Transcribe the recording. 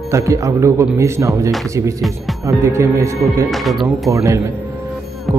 ताकि आप लोगों को मिस ना हो जाए किसी भी चीज़। अब देखिए मैं इसको क्या कर रहा हूँ कॉर्नेल में।